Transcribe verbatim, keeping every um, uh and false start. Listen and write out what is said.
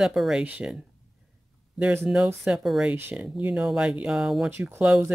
Separation. There's no separation. You know, like, uh, once you close it.